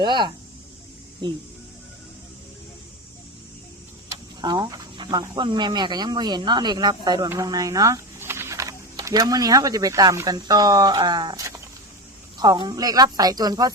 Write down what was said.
อ นี่ เอาบางคนแม่ๆก็ยังบ่เห็นเนาะเลขลับสายด่วนวงในเนาะ เดี๋ยวมื้อนี้เราก็จะไปตามกันต่อ ของเลขลับสายจนพ่อ